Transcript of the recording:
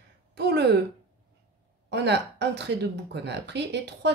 Pour le E, on a un trait debout qu'on a appris et 3